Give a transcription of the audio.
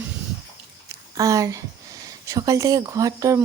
আর সকাল থেকে ঘর টর।